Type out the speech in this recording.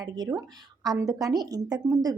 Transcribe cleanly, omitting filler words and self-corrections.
అడిగిరు. అందుకని ఇంతకుముందు.